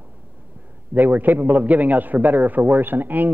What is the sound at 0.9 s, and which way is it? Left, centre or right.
A man's voice, right.